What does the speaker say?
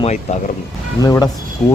തകർന്നു. ഇന്നിവിടെ സ്കൂൾ.